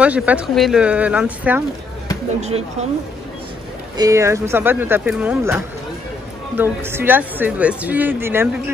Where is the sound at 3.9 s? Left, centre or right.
Centre.